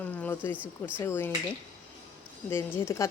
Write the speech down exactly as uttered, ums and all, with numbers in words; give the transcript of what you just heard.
মূলত রিসিভ করছে, ওই নিবে। দেন যেহেতু।